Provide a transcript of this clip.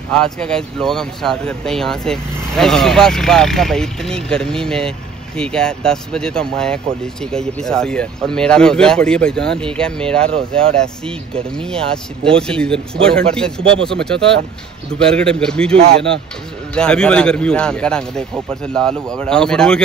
आज का guys blog हम स्टार्ट करते हैं यहाँ से। गाइस सुबह सुबह आपका भाई इतनी गर्मी में, ठीक है, 10 बजे तो हम आए हैं कॉलेज, ठीक है, ये भी साथ है। और मेरा रोजा है पड़ी है भाईजान, ठीक है, मेरा रोजा है और ऐसी गर्मी है आज बहुत शदीद। सुबह ठंड थी, सुबह मौसम अच्छा था, दोपहर के टाइम गर्मी जो हुई है ना, हैवी वाली गर्मी हो गई है। का रंग देखो ऊपर से लाल हुआ बड़ा। हाँ, फुटबॉल।